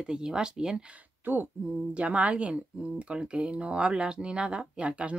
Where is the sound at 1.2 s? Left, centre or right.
Right.